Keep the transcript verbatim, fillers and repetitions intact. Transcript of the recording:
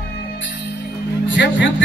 J'ai.